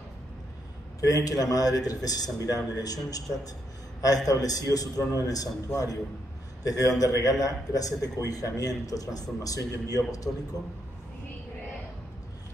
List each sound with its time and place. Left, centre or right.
1.0 s a man's voice: left